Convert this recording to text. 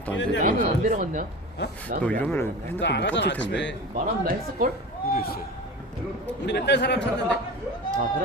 나는 안 데려갔냐? 너 이러면은 핸드폰 못 버틸 텐데. 말하면 나 했을걸? 모르겠어. 우리 맨날 사람 찾는데. 아, 그래?